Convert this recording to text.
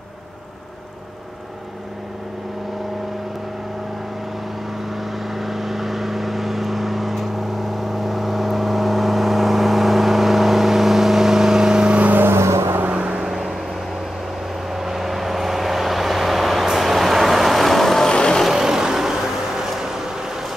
(no speech)